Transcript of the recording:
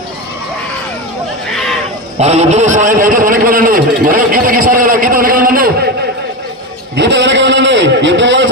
మన ఎద్దులు వస్తున్నాయి, దయచేసి వెనక్కి వెళ్ళండి. వెనక గీత గీసారు కదా, గీత వెనక వెళ్ళండి, గీత వెనక వెళ్ళండి. ఎద్దులు.